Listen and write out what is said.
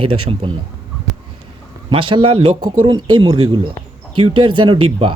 চাহিদা সম্পন্ন। মাশাআল্লাহ, লক্ষ্য করুন এই মুরগিগুলো কিউটের যেন ডিব্বা।